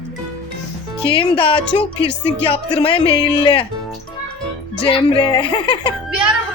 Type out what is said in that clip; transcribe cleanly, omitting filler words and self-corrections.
Kim daha çok piercing yaptırmaya meyilli? Cemre. Bir ara.